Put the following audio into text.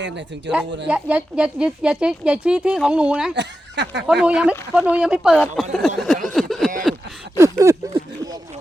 ถึงจะรู้นะ อย่าชี้ที่ของหนูนะ เพราะหนูยังไม่เปิด เอามันรวมทั้ง10แปลง